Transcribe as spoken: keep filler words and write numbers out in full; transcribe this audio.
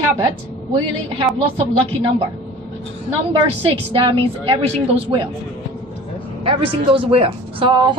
Habit, really have lots of lucky number. Number six, that means everything goes well. Everything goes well. So.